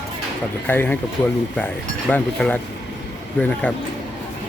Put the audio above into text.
Subscribe ให้กับครัวลุงต่ายบ้านพุทธรัตน์ ด้วยนะครับ